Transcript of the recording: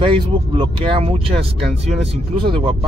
Facebook bloquea muchas canciones, incluso de huapango.